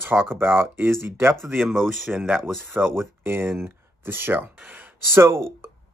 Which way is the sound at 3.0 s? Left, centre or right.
Right.